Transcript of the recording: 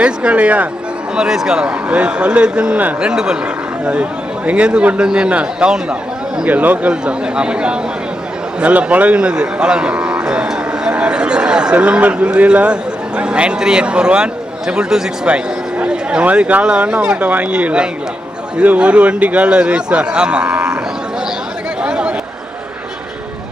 Race காளையா? நம்ம race காலை தான். ரேஸ் பல்லு எத்தனைண்ணா? ரெண்டு பல்லு. எங்கேருந்து கொண்டு வந்தீங்கண்ணா? டவுன் தான். இங்கே லோக்கல் தான். ஆமாம். நல்லா பழகுனது. பழகணும். செல் நம்பர் சொல்றீங்களா? 9384122265. இந்த மாதிரி காளை வேணா உங்கள்கிட்ட வாங்கிக்கலாம். வாங்கிக்கலாம். இது ஒரு வண்டி காளை ரேஸா? ஆமாம்.